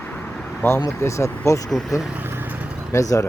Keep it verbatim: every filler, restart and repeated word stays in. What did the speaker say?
Mahmut Esat Bozkurt'un mezarı.